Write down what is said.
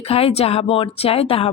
খায়, যাহা বর চায় তাহা।